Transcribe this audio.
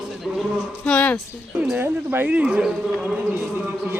হ্যাঁ, আছে। না, তো বাইরেই যায়।